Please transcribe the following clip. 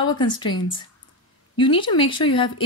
Power constraints. You need to make sure you have